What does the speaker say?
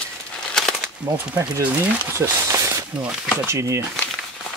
Multiple packages in here. What's this? Alright, what's that in here?